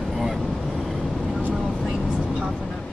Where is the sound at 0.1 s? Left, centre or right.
Centre.